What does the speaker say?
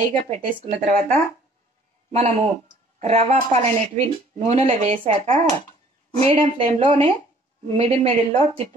హైగా పెట్టేసుకున్న తర్వాత మనము రవ్వ అప్పాలు అనేటివి నూనెలో వేసాక మీడియం ఫ్లేమ్లోనే మిడిల్లో.